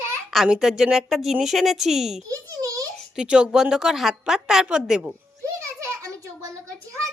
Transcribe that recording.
আমি তোর জন্য একটা জিনিস এনেছি। কি জিনিস? তুই চোখ বন্ধ কর, হাত পাত, তারপর দেবো। ঠিক আছে, আমি চোখ বন্ধ করছি। হাত।